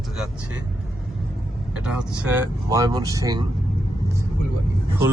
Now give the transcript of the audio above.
যাচ্ছি। এটা হচ্ছে ময়মনসিংহ।